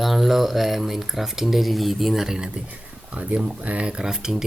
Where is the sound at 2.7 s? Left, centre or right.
Right.